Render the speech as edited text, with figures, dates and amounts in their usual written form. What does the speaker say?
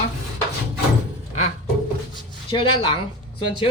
อ่ะ shelf ด้านหลัง ส่วน shelf